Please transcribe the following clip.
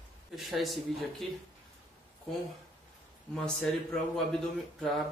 Vou fechar esse vídeo aqui com uma série para o abdômen, para